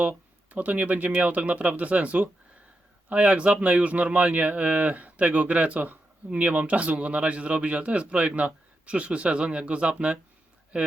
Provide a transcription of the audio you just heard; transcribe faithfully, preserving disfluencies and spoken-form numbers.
no to nie będzie miało tak naprawdę sensu. A jak zapnę już normalnie e, tego grę, co nie mam czasu go na razie zrobić, ale to jest projekt na przyszły sezon, jak go zapnę.